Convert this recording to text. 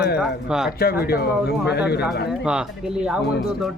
ಕಚ್ಚಾ ವಿಡಿಯೋ. ಇಲ್ಲಿ ಯಾವ ಒಂದು ದೊಡ್ಡ.